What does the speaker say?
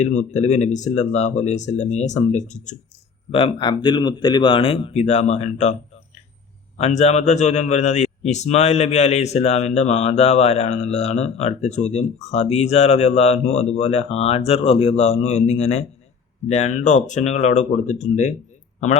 മുത്തലിബ് നബി സല്ലല്ലാഹു അലൈഹി വസല്ലമയെ സംരക്ഷിച്ചു. അപ്പം അബ്ദുൽ മുത്തലിബാണ് പിതാമഹൻ കേട്ടോ. അഞ്ചാമത്തെ ചോദ്യം വരുന്നത് ഇസ്മായിൽ നബി അലൈഹി സ്വലാമിന്റെ മാതാവ് ആരാണെന്നുള്ളതാണ് അടുത്ത ചോദ്യം. ഖദീജ റളിയല്ലാഹു അൻഹു, അതുപോലെ ഹാജർ റളിയല്ലാഹു അൻഹു എന്നിങ്ങനെ രണ്ട് ഓപ്ഷനുകൾ അവിടെ കൊടുത്തിട്ടുണ്ട്. നമ്മുടെ